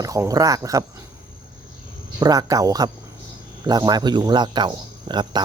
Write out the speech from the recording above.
ของรากนะครับ รากเก่าครับ รากไม้พยุงรากเก่านะครับ